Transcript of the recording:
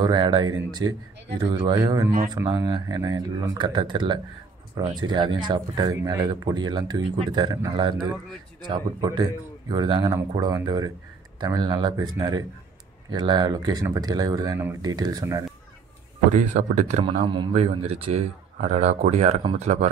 Add ஆகிருந்துச்சு. 20 ரூபாயோ என்னமோ சொன்னாங்க, ஏன்னா எவ்வளோன்னு கரெக்டாக தெரில. அப்புறம் சரி அதையும் சாப்பிட்டு அதுக்கு மேலே ஏதோ பொடியெல்லாம் தூக்கி கொடுத்தாரு, நல்லா இருந்தது. சாப்பிட்டு போட்டு இவர் தாங்க நம்ம கூட வந்தவர். தமிழ் நல்லா பேசினார். எல்லா லொக்கேஷனை பற்றியெல்லாம் இவர் தான் நம்மளுக்கு டீட்டெயில் சொன்னார். பொரியை சாப்பிட்டு திரும்பினா மும்பை வந்துருச்சு. அடடா, கொடி அரக்கம்பத்தில்.